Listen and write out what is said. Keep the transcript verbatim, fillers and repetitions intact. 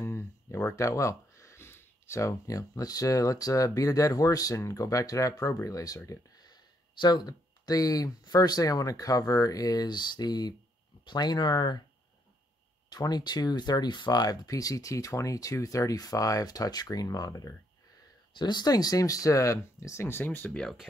It worked out well. So, you know, let's uh, let's uh, beat a dead horse and go back to that probe relay circuit. So the, the first thing I want to cover is the Planar twenty-two thirty-five, the P C T twenty-two thirty-five touchscreen monitor. So this thing seems to this thing seems to be okay.